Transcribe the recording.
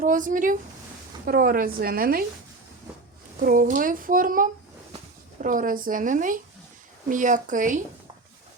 Розмірів, прорезинений, круглої форми, прорезинений, м'який.